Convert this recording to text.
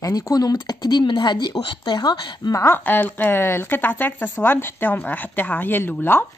يعني كونوا متأكدين من هذه وحطيها مع القطعة تاعك تاع الصوارد، حطيها هي الأولى.